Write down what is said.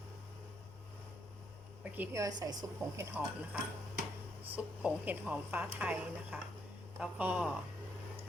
เมื่อกี้พี่อ้อยใส่ซุปผงเห็ดหอมนะคะ ซุปผงเห็ดหอมฟ้าไทยนะคะ แล้วก็